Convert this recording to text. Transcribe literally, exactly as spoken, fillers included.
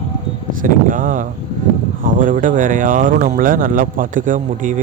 சரிங்களா? அவரை விட வேறு யாரும் நம்மளை நல்லா பார்த்துக்க முடியவே.